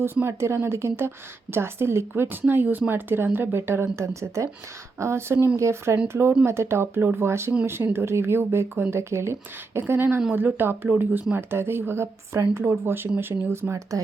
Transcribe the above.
Use ಮಾಡ್ತೀರಾ ಅನ್ನೋದಕ್ಕಿಂತ ಜಾಸ್ತಿ ಲಿಕ್ವಿಡ್ಸ್ನ ಯೂಸ್ ಮಾಡ್ತೀರಾ ಅಂದರೆ ಬೆಟರ್ ಅಂತ ಅನಿಸುತ್ತೆ. ಸೊ ನಿಮಗೆ ಫ್ರಂಟ್ ಲೋಡ್ ಮತ್ತು top load washing ಮಿಷಿನ್ದು review ಬೇಕು ಅಂದರೆ ಕೇಳಿ. ಯಾಕಂದರೆ ನಾನು ಮೊದಲು top load use ಮಾಡ್ತಾಯಿದ್ದೆ, ಇವಾಗ front load washing machine use ಮಾಡ್ತಾ.